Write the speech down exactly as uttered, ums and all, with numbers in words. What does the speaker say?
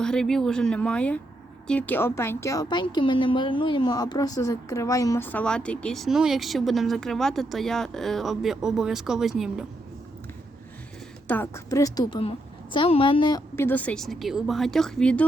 Грибів вже немає, тільки опеньки. Опеньки ми не маринуємо, а просто закриваємо салат якийсь. Ну, якщо будемо закривати, то я е, обов'язково знімлю. Так, приступимо. Це у мене підосичники. У багатьох відео.